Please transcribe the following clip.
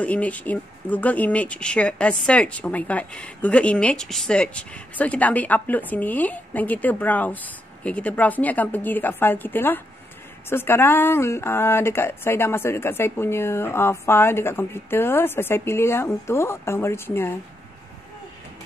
Google Image Search. Oh my God. Google Image Search. So kita ambil upload sini dan kita browse. Okay, kita browse ni akan pergi dekat file kita lah. So sekarang dekat saya dah masuk dekat saya punya file dekat komputer. So saya pilih lah untuk Tahun Baru Cina.